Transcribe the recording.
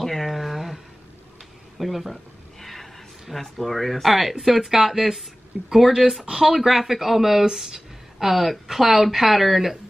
Yeah. Look at the front. Yeah, that's glorious. All right, so it's got this gorgeous holographic almost cloud pattern.